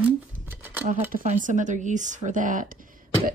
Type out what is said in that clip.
I'll have to find some other use for that. But